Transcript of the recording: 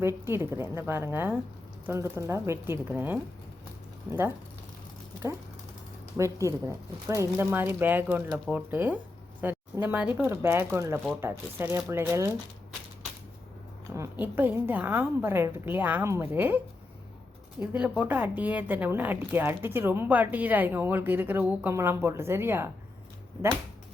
வெட்டி இருக்கிறேன். இந்த பாருங்கள், துண்டு துண்டாக வெட்டி இருக்கிறேன். இந்த ஓகே, வெட்டி இருக்கிறேன். இப்போ இந்த மாதிரி பேக் ஒன்றில் போட்டு, சரி, இந்த மாதிரி இப்போ ஒரு பேக் ஒன்றில் போட்டாச்சு. சரியா பிள்ளைகள்? இப்போ இந்த ஆம்பரை இருக்கு இல்லையா, ஆமரு, இதில் போட்டு அடியே தன்னோம்னா அடித்து ரொம்ப அடிச்சிடாதீங்க, உங்களுக்கு இருக்கிற ஊக்கமெல்லாம் போட்டு. சரியா? இந்த.